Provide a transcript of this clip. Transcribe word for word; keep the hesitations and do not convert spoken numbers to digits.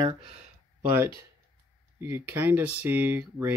But you can kind of see right.